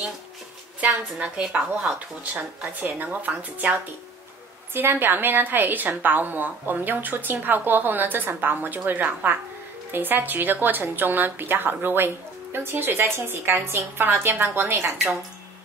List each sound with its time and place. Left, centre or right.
1.2 s speech: centre
2.7 s a woman's voice: right